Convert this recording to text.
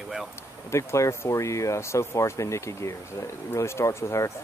Well. A big player for you so far has been Nikki Girres. It really starts with her.